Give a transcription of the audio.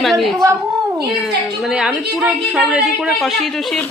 বানিয়েছি। মানে আমি পুরো সব রেডি করে কষিয়ে টষিয়ে।